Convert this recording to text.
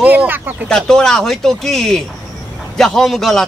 त तोरा होइतो की जे हम गलत।